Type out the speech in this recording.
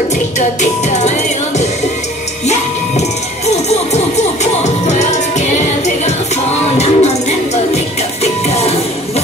Take a, take a. Yeah. Boom, boom, boom, boom, boom. 보여줄게. Pick up the phone. Now I never pick up, pick up.